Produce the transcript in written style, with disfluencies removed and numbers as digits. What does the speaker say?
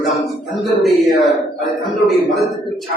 தங்களுடைய மதத்துக்கு.